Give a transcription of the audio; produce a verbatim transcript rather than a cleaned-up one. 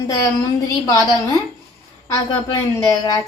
இந்த முந்திரி, பாதாம், அதுக்கப்புறம் இந்த திராட்சை.